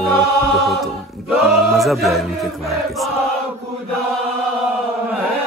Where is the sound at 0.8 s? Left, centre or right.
Centre.